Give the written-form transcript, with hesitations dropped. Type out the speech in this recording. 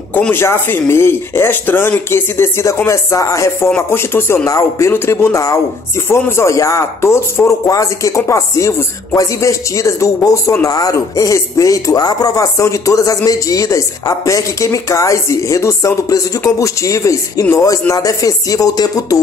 Como já afirmei, é estranho que se decida começar a reforma constitucional pelo tribunal. Se formos olhar, todos foram quase que compassivos com as investidas do Bolsonaro em respeito à aprovação de todas as medidas, a PEC Kamikaze, redução do preço de combustíveis e nós na defensiva o tempo todo.